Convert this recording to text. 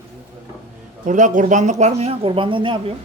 Burada kurbanlık var mı ya? Kurbanlığı ne yapıyor?